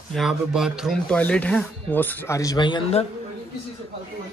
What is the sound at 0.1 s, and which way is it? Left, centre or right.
Speech, centre.